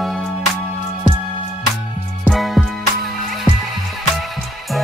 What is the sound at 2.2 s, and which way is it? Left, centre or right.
Music, centre.